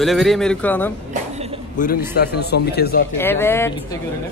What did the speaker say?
Böyle vereyim Erika Hanım. Buyurun isterseniz son bir kez daha tezgahı birlikte görelim.